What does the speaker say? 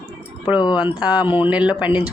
ఇప్పుడు అంతా 3 నెలల్లో పండించు.